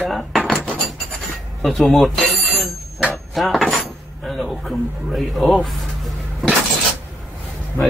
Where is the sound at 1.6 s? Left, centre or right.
Centre.